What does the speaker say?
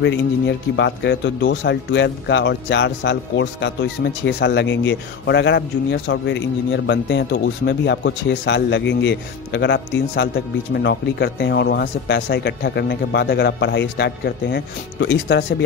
Engineer की बात करें तो 2 साल 12th का और 4 साल कोर्स का, तो इसमें 6 साल लगेंगे। और अगर आप junior software engineer बनते हैं तो उसमें भी आपको 6 साल लगेंगे। अगर आप 3 साल तक बीच में नौकरी करते हैं और वहाँ से पैसा इकट्ठा करने के बाद अगर आप पढ़ाई स्टार्ट करते हैं तो इस तरह से भी।